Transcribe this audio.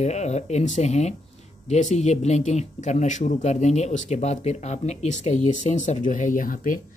इनसे हैं, जैसे ये ब्लिंकिंग करना शुरू कर देंगे उसके बाद फिर आपने इसका ये सेंसर जो है यहाँ पे।